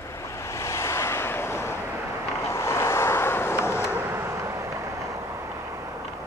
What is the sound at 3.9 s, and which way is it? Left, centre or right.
Vehicle, right.